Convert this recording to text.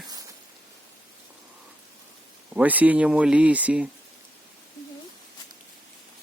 В осінньому лісі.